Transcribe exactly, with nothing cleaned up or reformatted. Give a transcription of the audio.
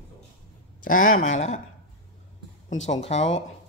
จ้ามาแล้ว คนส่งเขา